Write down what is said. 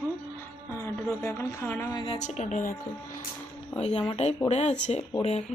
আর ডোডোকে এখন খাওয়ানো হয়ে গেছে। ডোডো দেখো ওই জামাটাই পরে আছে, পরে এখন।